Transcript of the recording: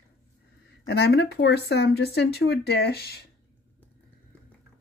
And I'm going to pour some just into a dish.